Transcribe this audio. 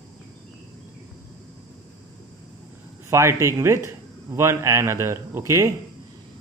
Fighting with one another. Okay.